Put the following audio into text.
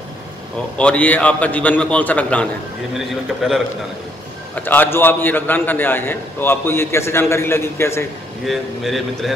और ये आपका जीवन में कौन सा रक्तदान है? ये मेरे जीवन का पहला रक्तदान है। अच्छा, आज जो आप ये रक्तदान करने आए हैं तो आपको ये कैसे जानकारी लगी, कैसे? ये मेरे मित्र हैं।